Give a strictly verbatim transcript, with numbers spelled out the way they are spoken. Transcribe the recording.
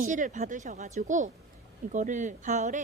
씨를 받으셔가지고 이거를 가을에.